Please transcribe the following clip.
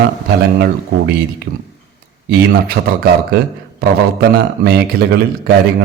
ഫലങ്ങൾ കൂടിയിരിക്കും. ഈ നക്ഷത്രക്കാർക്ക് പ്രവർത്തന മേഖലകളിൽ കാര്യങ്ങൾ.